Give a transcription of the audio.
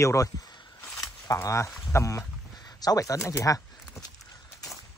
Nhiều rồi, khoảng tầm 6-7 tấn anh chị ha.